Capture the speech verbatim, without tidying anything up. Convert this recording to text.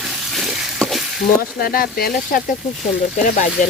মশলাটা তেলের সাথে খুব সুন্দর করে ভাজা।